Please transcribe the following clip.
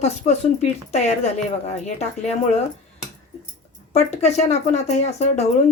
फसफसून पीठ तयार झाले बघा. हे टाकल्यामुळं पटकशान आपण आता हे असं ढवळून.